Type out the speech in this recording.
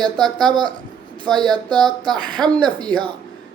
ഫയതഖഹംന ഫീഹ.